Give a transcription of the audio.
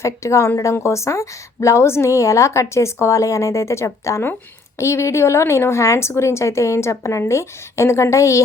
పర్ఫెక్ట్గా ఉండడం కోసం బ్లౌజ్ని ఎలా కట్ చేసుకోవాలి అనేది అయితే చెప్తాను. ఈ వీడియోలో నేను హ్యాండ్స్ గురించి అయితే ఏం చెప్పనండి, ఎందుకంటే ఈ